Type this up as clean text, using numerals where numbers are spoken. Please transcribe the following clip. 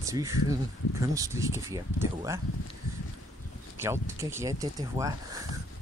Zwischen künstlich gefärbte Haar, glatt geglättete Haar.